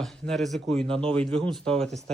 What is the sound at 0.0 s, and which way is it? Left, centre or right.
Speech, centre.